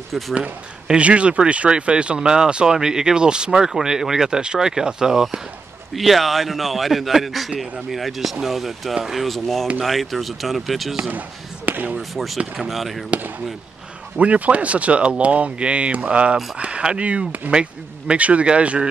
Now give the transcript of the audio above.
Good for him. He's usually pretty straight-faced on the mound. I saw him; he gave a little smirk when he got that strikeout, though. Yeah, I don't know. I didn't see it. I mean, I just know that it was a long night. There was a ton of pitches, and we were fortunate to come out of here with a win. When you're playing such a long game, how do you make sure the guys are